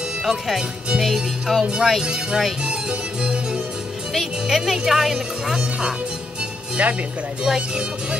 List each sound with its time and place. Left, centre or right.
0.2 s speech: centre
1.0 s music: centre
1.6 s speech: centre
4.1 s speech: centre
6.8 s speech: right
7.4 s speech: centre